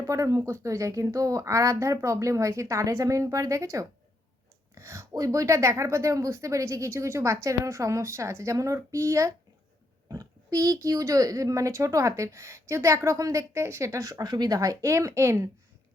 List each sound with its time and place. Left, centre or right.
0.0 s a woman's voice: right